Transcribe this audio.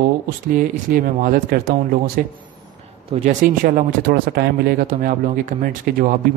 इसलिए मैं माज़रत करता हूँ उन लोगों से। तो जैसे ही इंशाअल्लाह मुझे थोड़ा सा टाइम मिलेगा तो मैं आप लोगों के कमेंट्स के जवाब भी।